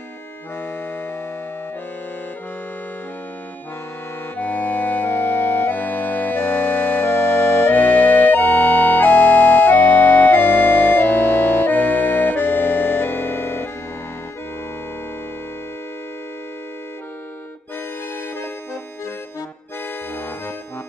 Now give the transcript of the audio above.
(no speech)